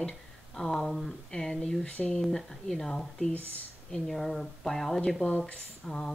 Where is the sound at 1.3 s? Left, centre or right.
Centre.